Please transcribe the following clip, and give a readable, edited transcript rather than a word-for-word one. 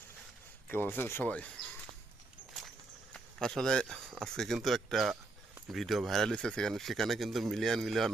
কেমন আছেন সবাই? আসলে আজকে কিন্তু একটা ভিডিও ভাইরাল হয়েছে, সেখানে কিন্তু মিলিয়ন মিলিয়ন।